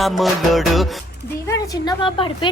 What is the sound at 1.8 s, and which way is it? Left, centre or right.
Speech, centre.